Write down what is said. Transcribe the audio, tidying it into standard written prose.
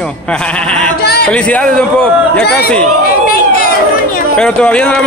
Felicidades, don Pop, ya casi. El 20 de junio. Pero todavía no la